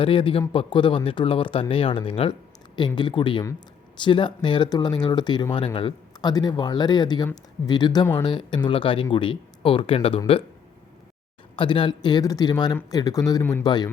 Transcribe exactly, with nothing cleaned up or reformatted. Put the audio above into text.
വളരെയധികം പക്വത വന്നിട്ടുള്ളവർ തന്നെയാണ് നിങ്ങൾ. എങ്കിൽ കൂടിയും ചില നേരത്തുള്ള നിങ്ങളുടെ തീരുമാനങ്ങൾ അതിന് വളരെയധികം വിരുദ്ധമാണ് എന്നുള്ള കാര്യം കൂടി ഓർക്കേണ്ടതുണ്ട്. അതിനാൽ ഏതൊരു തീരുമാനം എടുക്കുന്നതിന് മുൻപായും.